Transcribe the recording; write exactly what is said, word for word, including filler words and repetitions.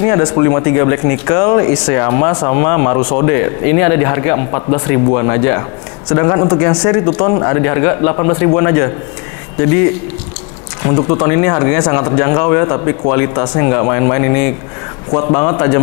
Ini ada sepuluh lima tiga Black Nickel, Iseyama sama Marusode. Ini ada di harga empat belas ribuan aja. Sedangkan untuk yang seri two tone ada di harga delapan belas ribuan aja. Jadi untuk two tone ini harganya sangat terjangkau ya, tapi kualitasnya nggak main-main, ini kuat banget, tajam.